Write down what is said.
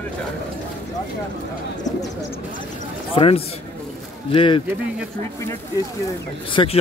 Friends ये भी ये sweet peanut test किए। 6।